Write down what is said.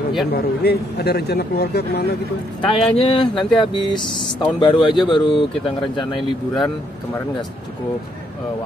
Ya. Tahun baru ini ada rencana keluarga kemana gitu? Kayaknya nanti habis tahun baru aja baru kita ngerencanain liburan. Kemarin nggak cukup.